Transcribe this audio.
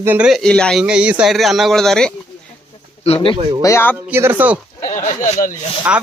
ರೀ. ಇಲ್ಲ, ಹಿಂಗ ಈ ಸೈಡ್ ರೀ ಅನ್ನಗಳ್ದಾರಿ ನೋಡಿ. भैया, आप किधर से हो? आप?